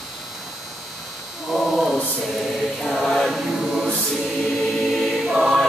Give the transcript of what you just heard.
Oh, say can you see by